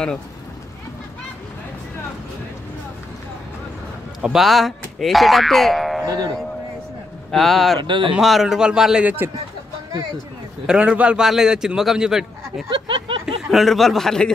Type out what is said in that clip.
అబ్బా వేసేటట్టే. అమ్మా 2 రూపాయలు పార్లేజ్ వచ్చింది, 2 రూపాయలు పార్లేజ్ వచ్చింది. ముఖం చూపెట్టు, 2 రూపాయలు పార్లేజ్.